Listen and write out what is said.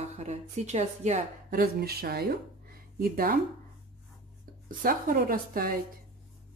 Сейчас я размешаю и дам сахару растаять.